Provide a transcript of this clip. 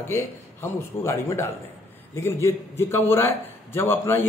के हम उसको गाड़ी में डाल दें। लेकिन ये कब हो रहा है, जब अपना ये।